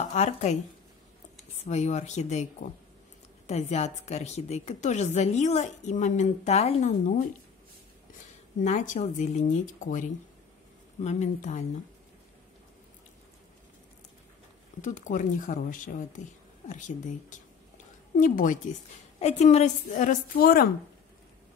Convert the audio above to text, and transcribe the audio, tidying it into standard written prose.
Аркой свою орхидейку. Это азиатская орхидейка. Тоже залила и моментально, ну, начал зеленеть корень. Моментально. Тут корни хорошие в этой орхидейке. Не бойтесь. Этим раствором.